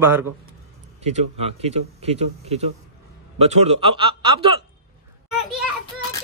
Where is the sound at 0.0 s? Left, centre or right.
Centre.